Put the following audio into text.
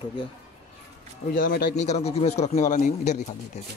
हो गया। अभी ज़्यादा मैं टाइट नहीं कर रहा हूँ क्योंकि मैं इसको रखने वाला नहीं हूँ। इधर दिखा देते हैं।